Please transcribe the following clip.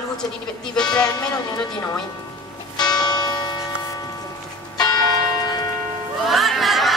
Luce di Betlemme in ognuno di noi.